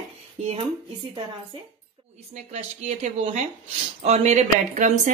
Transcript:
ये हम इसी तरह से इसमें क्रश किए थे वो हैं, और मेरे ब्रेड क्रम्स हैं।